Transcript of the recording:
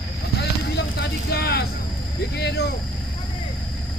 Makanya dibilang tadi gas. Begitu.